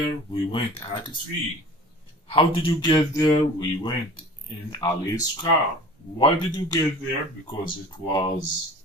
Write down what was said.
We went at 3. How did you get there? We went in Ali's car. Why did you get there? Because it was.